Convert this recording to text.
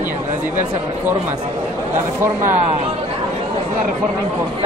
Las diversas reformas. La reforma es una reforma importante.